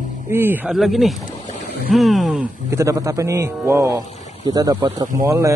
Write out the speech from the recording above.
Ih, ada lagi nih. Kita dapat apa nih? Wow, kita dapat truk molen.